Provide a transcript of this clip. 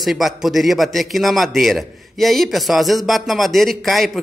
E poderia bater aqui na madeira. E aí, pessoal, às vezes bate na madeira e cai.